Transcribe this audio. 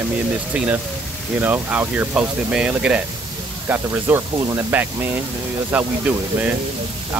Me and Miss Tina, you know, out here posted, man. Look at that. Got the resort pool in the back, man. That's how we do it, man.